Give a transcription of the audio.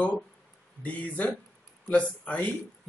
Dz plus I.